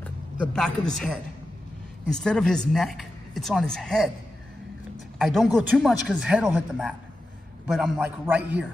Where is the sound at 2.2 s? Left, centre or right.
Centre.